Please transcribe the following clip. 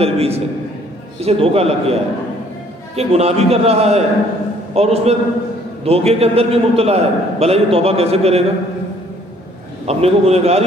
तलबीस है, इसे धोखा लग गया है कि गुनाह भी कर रहा है और उसमें धोखे के अंदर भी मुब्तला है, भला ये तौबा कैसे करेगा? अपने को गुनहगार।